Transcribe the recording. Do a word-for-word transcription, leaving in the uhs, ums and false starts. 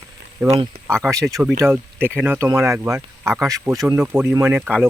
এবং আকাশের ছবিটাও দেখে নাও তোমরা একবার। আকাশ প্রচণ্ড পরিমাণে কালো।